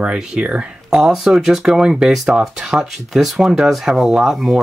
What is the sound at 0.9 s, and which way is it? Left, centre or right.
Speech, centre.